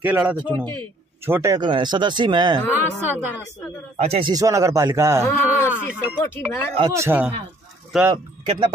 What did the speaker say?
के लड़ा था चुनाव? छोटे सदस्य में। हाँ, सदस्य। अच्छा, सिसवा नगर पालिका। हाँ, कोठी। अच्छा, तो कितना?